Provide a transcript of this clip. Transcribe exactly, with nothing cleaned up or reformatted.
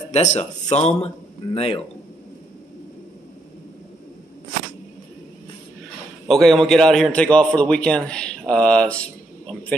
That's a thumbnail. Okay, I'm gonna get out of here and take off for the weekend. Uh, I'm finished.